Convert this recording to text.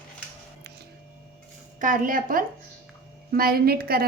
कारले आपण मॅरिनेट करायला.